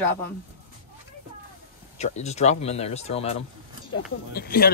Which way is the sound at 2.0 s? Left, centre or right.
Left.